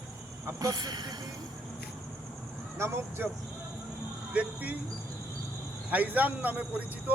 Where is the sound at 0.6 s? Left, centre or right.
Right.